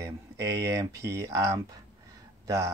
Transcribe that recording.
AMP, AMP, the